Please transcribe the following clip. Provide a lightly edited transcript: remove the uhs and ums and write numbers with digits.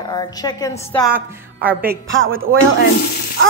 Our chicken stock, our big pot with oil, and